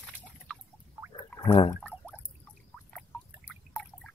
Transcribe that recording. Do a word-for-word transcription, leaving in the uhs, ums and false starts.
Ha.